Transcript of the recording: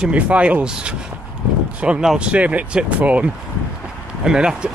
My files, so I'm now saving it to the phone, and then after.